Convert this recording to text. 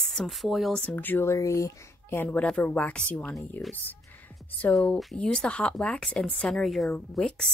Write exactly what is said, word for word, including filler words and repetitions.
Some foil, some jewelry, and whatever wax you want to use. So use the hot wax and center your wicks.